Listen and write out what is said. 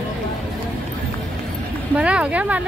बड़ा हो गया।